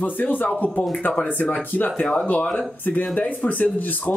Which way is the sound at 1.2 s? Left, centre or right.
Left.